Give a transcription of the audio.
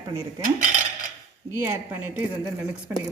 பண்ணியிருக்கேன். Key add பண்ணிவிட்டு இது வந்து நம்ம மிக்ஸ் பண்ணிக்க.